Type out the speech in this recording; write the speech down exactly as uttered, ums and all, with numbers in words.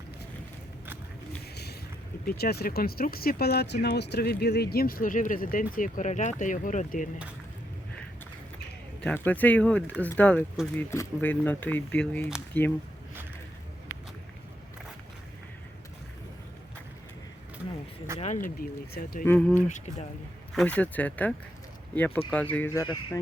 І під час реконструкції палацу на острові Білий Дім служив резиденцією короля та його родини. Так, оце його здалеку від- видно, той білий дім. Ну, ось він реально білий, це той Мгм. трошки далі. Ось оце, так? Я показую зараз на.